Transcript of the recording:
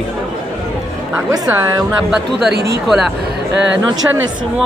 Ma questa è una battuta ridicola, non c'è nessun uomo.